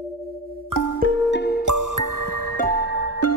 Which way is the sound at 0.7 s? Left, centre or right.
Right.